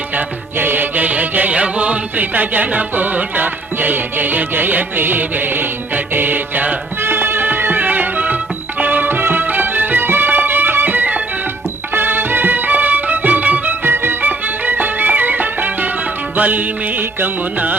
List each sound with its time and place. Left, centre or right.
0.2 s music: right
7.0 s music: right